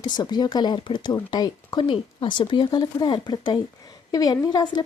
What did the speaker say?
శుభయోగాలు ఏర్పడుతూ ఉంటాయి. కొన్ని అశుభయోగాలు కూడా ఏర్పడతాయి. ఇవి అన్ని రాశుల